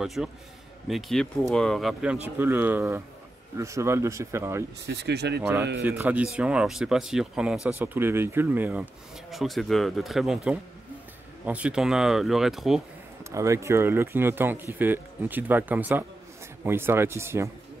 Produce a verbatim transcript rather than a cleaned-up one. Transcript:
Voiture, mais qui est pour euh, rappeler un petit peu le, le cheval de chez Ferrari. C'est ce que j'allais te... Voilà, qui est tradition. Alors je sais pas s'ils reprendront ça sur tous les véhicules, mais euh, je trouve que c'est de, de très bon ton. Ensuite on a le rétro avec euh, le clignotant qui fait une petite vague comme ça. Bon, il s'arrête ici, hein.